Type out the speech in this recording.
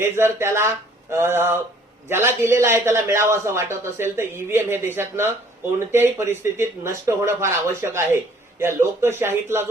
हे जर त्याला ज्याला दिलेलं आहे त्याला मिळावं असं वाटत असेल तर ईव्हीएम हे देशातनं कोणत्याही परिस्थितीत नष्ट होणं फार आवश्यक आहे. या लोकशाहीतला जो